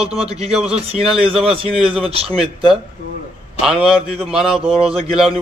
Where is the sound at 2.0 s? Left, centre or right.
Right.